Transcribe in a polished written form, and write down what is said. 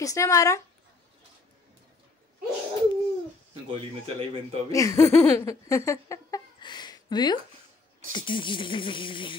किसने मारा? गोली न चलाई मैंने तो अभी। व्यू।